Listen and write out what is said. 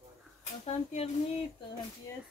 Están tiernitos, empieza.